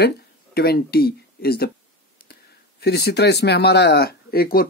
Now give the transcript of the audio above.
20 is the. फिर इसी तरह इसमें हमारा एक और।